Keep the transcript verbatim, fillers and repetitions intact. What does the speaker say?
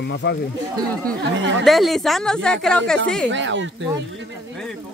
Más fácil. Deslizándose, creo que sí.